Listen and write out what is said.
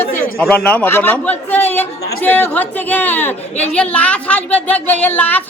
আপনার নাম? আপনার নাম? বলছে যে হচ্ছে গে এ লাশ আসবে, দেখবে এ লাশ।